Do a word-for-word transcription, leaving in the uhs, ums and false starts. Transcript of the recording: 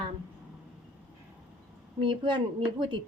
มีเพื่อนมีผู้ติด